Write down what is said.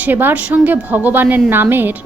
সেবার সঙ্গে ভগবানের নামের।